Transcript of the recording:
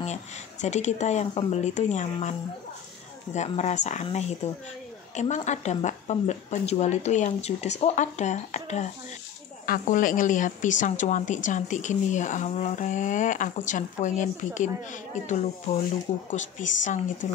Ya. Jadi kita yang pembeli itu nyaman, nggak merasa aneh gitu. Emang ada, Mbak, penjual itu yang judes? Oh ada, ada. Aku lek ngelihat pisang cantik-cantik gini, ya Allah rek, aku jangan pengen bikin itu lo, bolu kukus pisang gitu.